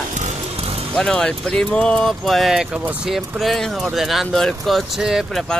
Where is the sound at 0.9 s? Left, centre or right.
Centre.